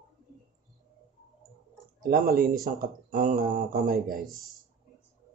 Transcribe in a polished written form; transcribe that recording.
Kailangan malinis ang kamay guys.